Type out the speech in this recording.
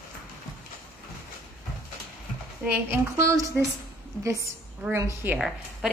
They've enclosed this room here, but